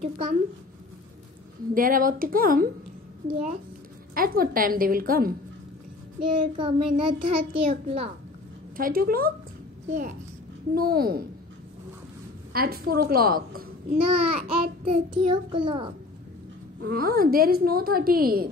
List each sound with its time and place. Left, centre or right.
0.0 s child singing: right
1.7 s a woman's voice: right
4.1 s a woman's voice: right
6.2 s child singing: centre
8.7 s a woman's voice: right
12.5 s a woman's voice: right
13.9 s child singing: right
16.8 s a woman's voice: right